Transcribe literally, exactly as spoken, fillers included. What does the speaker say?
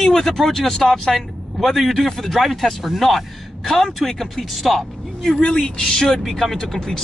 With approaching a stop sign, whether you're doing it for the driving test or not, come to a complete stop. You really should be coming to a complete